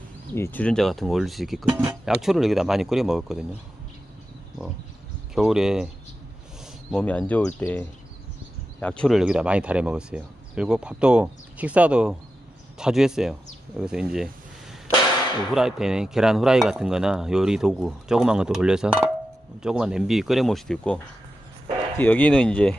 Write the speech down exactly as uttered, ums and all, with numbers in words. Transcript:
이 주전자 같은 거 올릴 수 있게끔 약초를 여기다 많이 끓여 먹었거든요. 뭐 겨울에 몸이 안 좋을 때 약초를 여기다 많이 달여 먹었어요. 그리고 밥도 식사도 자주 했어요. 여기서 이제 후라이팬에 계란 후라이 같은 거나 요리 도구 조그만 것도 올려서 조그만 냄비 끓여 먹을 수도 있고, 여기는 이제.